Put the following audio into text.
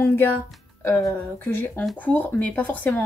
Manga que j'ai en cours, mais pas forcément.